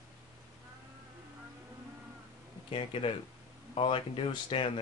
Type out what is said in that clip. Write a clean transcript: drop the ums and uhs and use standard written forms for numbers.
I can't get out. All I can do is stand there.